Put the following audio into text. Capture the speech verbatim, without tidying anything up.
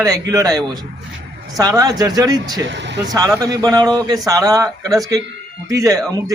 Regular આવ્યો છે. શાળા જર્જરિત છે, તો શાળા તમે બનાવડો કે શાળા કદાચ કંઈક તૂટી જાય અમુક.